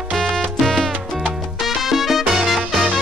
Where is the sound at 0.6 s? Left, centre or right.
Centre.